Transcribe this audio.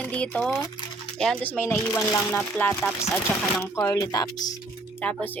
Dito. Ayan, tapos may naiwan lang na flat tops at saka ng curly tops. Tapos